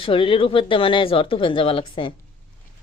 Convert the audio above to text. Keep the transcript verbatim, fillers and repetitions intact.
শরীরের উপর দিয়ে মানে জ্বর তুফান যাওয়া লাগছে।